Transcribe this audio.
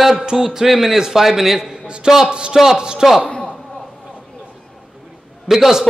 2, 3 minutes, 5 minutes, stop, stop, stop. Because